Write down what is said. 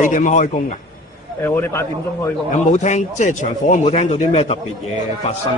幾點開工㗎？我哋8點鐘開工。有冇聽即係場火有冇聽到啲咩特別嘢發生？